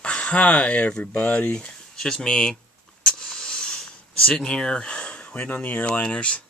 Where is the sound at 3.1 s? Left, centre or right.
Centre; by 5.9 s left.